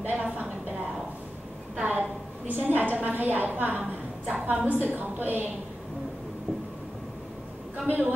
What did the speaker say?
ได้รับฟังกันไปแล้ว แต่ดิฉันอยากจะมาขยายความจากความรู้สึกของตัวเอง ก็ไม่รู้